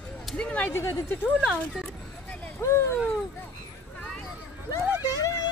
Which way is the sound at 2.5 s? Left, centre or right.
Left.